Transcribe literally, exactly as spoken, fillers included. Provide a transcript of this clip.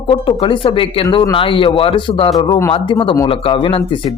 ಕೊಟ್ಟು ಕಳಿಸಬೇಕೆಂದು ನಾಯಿಯ ವಾರಸುದಾರರು ಮಾಧ್ಯಮದ ಮೂಲಕ ವಿನಂತಿಸಿದ್ದಾರೆ.